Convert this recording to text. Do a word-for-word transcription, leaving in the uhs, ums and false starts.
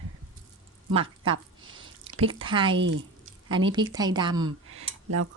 หมักกับ พริกไทย อันนี้พริกไทยดำ แล้ว